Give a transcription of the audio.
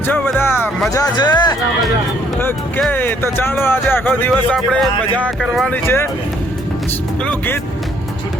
છો બધા? મજા છે? ઓકે, તો ચાલો, આજે આખો દિવસ આપણે મજા કરવાની છે. પેલું ગીત.